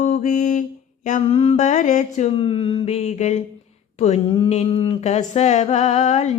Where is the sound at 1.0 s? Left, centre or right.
Left.